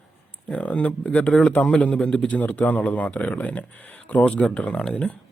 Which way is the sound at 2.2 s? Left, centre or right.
Left.